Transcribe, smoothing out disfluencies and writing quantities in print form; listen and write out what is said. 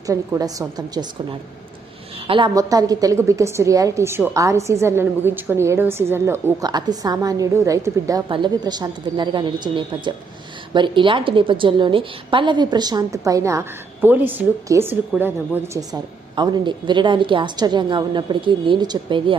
కూడా సొంతం చేసుకున్నాడు. అలా మొత్తానికి తెలుగు biggest reality show 6 సీజన్లను ముగించుకుని 7వ సీజన్లో ఒక అతి సామాన్యుడు, రైతు బిడ్డ పల్లవి ప్రశాంత్ విన్నర్గా నిలిచిన నేపథ్యం. మరి ఇలాంటి నేపథ్యంలోనే పల్లవి ప్రశాంత్ పైన పోలీసులు కేసులు కూడా నమోదు చేశారు. అవునండి, వినడానికి ఆశ్చర్యంగా ఉన్నప్పటికీ నేను చెప్పేది.